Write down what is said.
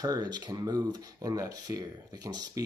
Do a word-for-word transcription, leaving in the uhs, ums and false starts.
Courage can move in that fear. They can speak.